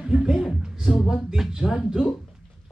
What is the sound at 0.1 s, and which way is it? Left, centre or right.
Speech, right.